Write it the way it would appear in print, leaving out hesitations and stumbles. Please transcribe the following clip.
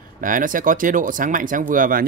Đấy, nó sẽ có chế độ sáng mạnh, sáng vừa và.